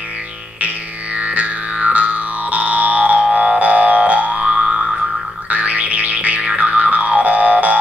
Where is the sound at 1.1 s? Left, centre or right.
Right.